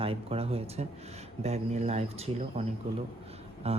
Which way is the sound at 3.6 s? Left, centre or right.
Centre.